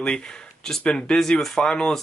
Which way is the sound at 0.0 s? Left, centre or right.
Centre.